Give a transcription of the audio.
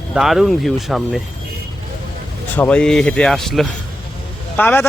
দারুণ ভিউ সামনে, সবাই হেঁটে আসলো। পা ব্যথা।